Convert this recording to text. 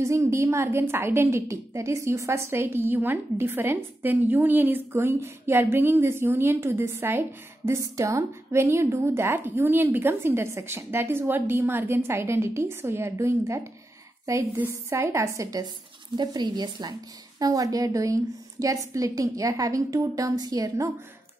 Using De Morgan's identity, that is, you first write E1 difference, then union is going, you are bringing this union to this side, this term. When you do that, union becomes intersection. That is what De Morgan's identity. So you are doing that. Write this side as it is, the previous line. Now what you are doing, you are splitting, you are having two terms here, no?